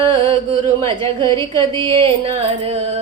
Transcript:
गुरु माझ्या घरी कधी येणार?